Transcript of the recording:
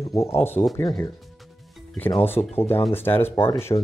will also appear here. You can also pull down the status bar to show